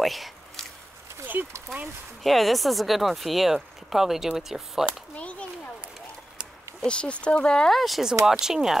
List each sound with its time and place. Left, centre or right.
0.0 s squish: centre
1.2 s speech: right
2.2 s speech: centre
5.1 s a sound: left
6.8 s speech: centre
7.7 s speech: centre